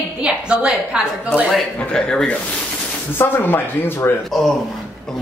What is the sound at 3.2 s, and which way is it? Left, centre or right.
Speech, left.